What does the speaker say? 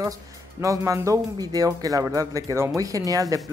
Nos mandó un video que la verdad le quedó muy genial de.